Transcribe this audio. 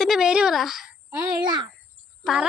പേര് പറ. പറ.